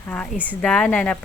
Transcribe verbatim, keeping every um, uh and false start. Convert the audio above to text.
uh, isda na.